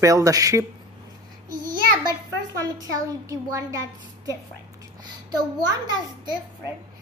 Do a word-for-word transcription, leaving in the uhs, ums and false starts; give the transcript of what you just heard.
Spell the sheep. Yeah, but first let me tell you the one that's different. The one that's different.